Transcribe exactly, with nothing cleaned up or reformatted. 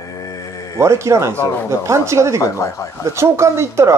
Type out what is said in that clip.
割れきらないんですよ。でパンチが出てくるの。で長官で言ったら。